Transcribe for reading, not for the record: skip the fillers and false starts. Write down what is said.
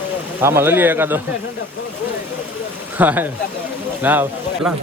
આમાં લઈ લઈએ એકાદો. ના.